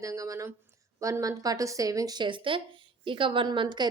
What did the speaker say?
విధంగా మనం 1 మంత్ పాటు సేవింగ్స్ చేస్తే ఇక 1 మంత్కి.